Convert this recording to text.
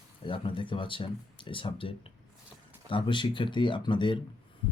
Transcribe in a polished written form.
এই আপনারা দেখতে পাচ্ছেন এই সাবজেক্ট। তারপর শিক্ষার্থী আপনাদের।